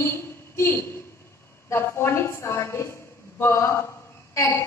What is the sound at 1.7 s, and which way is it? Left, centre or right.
A woman's voice, left.